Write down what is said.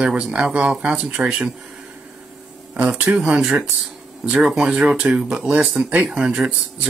There was an alcohol concentration of 2 hundredths, 0.02, but less than 8 hundredths,